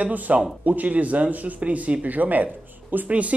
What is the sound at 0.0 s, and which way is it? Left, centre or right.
Speech, right.